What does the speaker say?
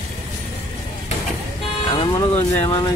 আমি মনে করেন যে মানে।